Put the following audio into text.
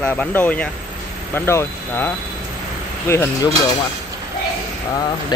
Là bánh đôi nha, bánh đôi đó, quý vị hình dung được không ạ? Đó.